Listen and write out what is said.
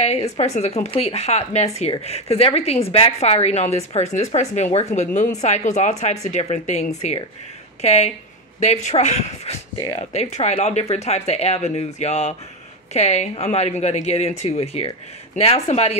This person's a complete hot mess here because everything's backfiring on this person. This person's been working with moon cycles, all types of different things here. Okay? They've tried, they've tried all different types of avenues, y'all. Okay? I'm not even going to get into it here. Now somebody